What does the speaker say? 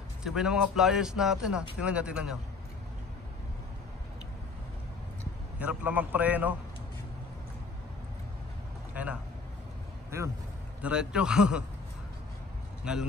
Tibay ng mga pliers natin ha. Tingnan nyo, tingnan nyo. Hirap lang magpreno. Ayun na. Ayun. Diretso. Ngal.